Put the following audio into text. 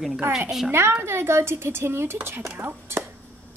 Alright, and now we're gonna go to continue to checkout.